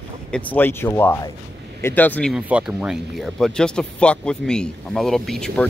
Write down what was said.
It's late July. It doesn't even fucking rain here, but just to fuck with me on my little beach bird.